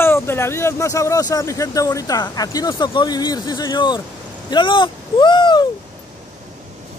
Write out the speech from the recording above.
Donde la vida es más sabrosa, mi gente bonita. Aquí nos tocó vivir, sí señor. ¡Míralo! ¡Woo!